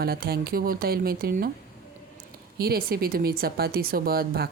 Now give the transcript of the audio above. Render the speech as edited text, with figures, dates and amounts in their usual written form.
मला thank you बोलता येईल मैत्रिणींनो. ही रेसिपी तुम्ही चपातीसोबत,